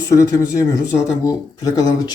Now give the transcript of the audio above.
Suyla temizleyemiyoruz. Zaten bu plakalarda.